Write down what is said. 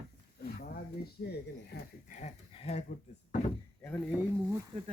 বাঘ এসে এখানে হ্যাঁ হ্যাঁ হ্যাঁ করতেছে। এখন এই মুহূর্তটা।